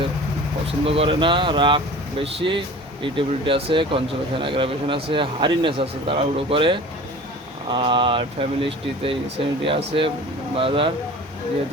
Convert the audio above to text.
পছন্দ করে না, রাগ বেশি, ইরিটেবিলিটি আছে, কনসুমেশন অ্যাগ্রাভেশন আছে, হারিনেস আছে, তাড়াহুড়ো করে। আর ফ্যামিলি হিস্ট্রিতে ইনসেনিটি আছে, বাজার যেহেতু।